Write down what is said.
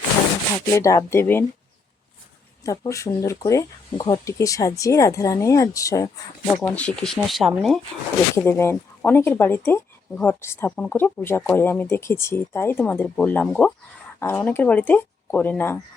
থাকলে ডাব দেবেন। তারপর সুন্দর করে ঘরটিকে সাজিয়ে রাধারানী আর ভগবান শ্রীকৃষ্ণের সামনে রেখে দেবেন। অনেকের বাড়িতে ঘট স্থাপন করে পূজা করে, আমি দেখেছি, তাই তোমাদের বললাম গো। আর অনেকের বাড়িতে করে না।